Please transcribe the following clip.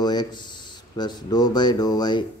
X plus dou by dou y.